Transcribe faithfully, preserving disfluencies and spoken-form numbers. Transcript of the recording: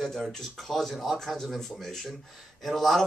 That are just causing all kinds of inflammation. And a lot of